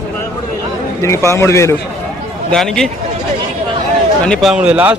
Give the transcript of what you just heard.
దీనికి 13,000. దానికి అన్ని 13,000. లాస్ట్.